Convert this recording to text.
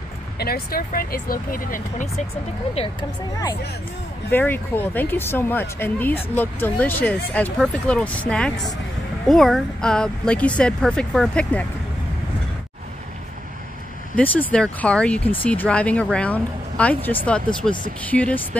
And our storefront is located in 26 and Dequindre. Come say hi. Very cool. Thank you so much. And these look delicious as perfect little snacks or, like you said, perfect for a picnic. This is their car you can see driving around. I just thought this was the cutest thing.